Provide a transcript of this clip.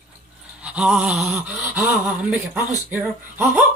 Mickey Mouse here.